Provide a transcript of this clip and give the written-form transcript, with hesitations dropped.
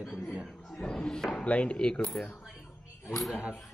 1 रुपया। ब्लाइंड 1 रुपया। रहा।